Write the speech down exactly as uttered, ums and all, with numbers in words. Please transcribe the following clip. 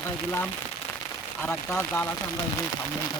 গেলাম, আর একটা জাল আছে, আমরা এই যে সামনে।